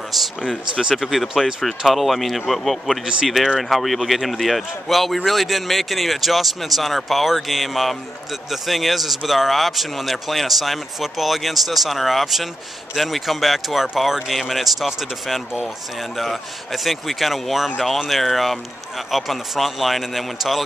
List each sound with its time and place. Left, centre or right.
0.2 s a man's voice: centre